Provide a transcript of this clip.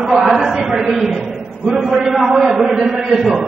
को आदत सी पड़ गई है, गुरु पूर्णिमा हो या गुरु जन्मदिवस हो।